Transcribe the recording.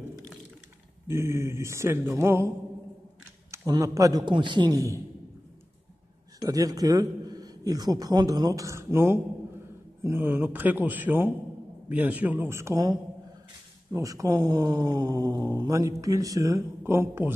Du sel de Mohr, on n'a pas de consigne. C'est-à-dire que il faut prendre nos précautions, bien sûr, lorsqu'on manipule ce composé.